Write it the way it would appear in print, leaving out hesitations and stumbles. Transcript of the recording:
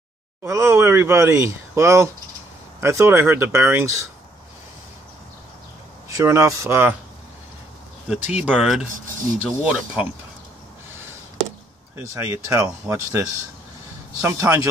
Hello everybody. Well, I thought I heard the bearings. Sure enough, the Teebird needs a water pump. Here's how you tell. Watch this. Sometimes